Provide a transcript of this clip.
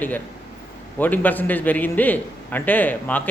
గారు. Voting percentage పెరిగింది అంటే మాకే.